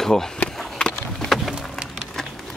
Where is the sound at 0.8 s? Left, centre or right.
Centre.